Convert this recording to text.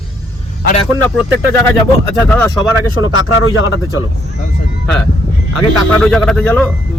আর এখন না প্রত্যেকটা জায়গায় যাবো। আচ্ছা দাদা, সবার আগে শোনো, কাঁকড়ার ওই জায়গাটাতে চলো। হ্যাঁ, আগে কাঁকড়ার ওই জায়গাটাতে চলো।